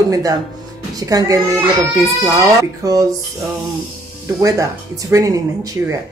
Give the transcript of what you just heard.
Me that she can't get me a lot of beans flour because the weather, it's raining in Nigeria.